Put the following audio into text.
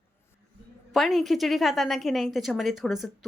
पण ही खिचडी खाताना की नाही त्याच्यामध्ये थोडंसं.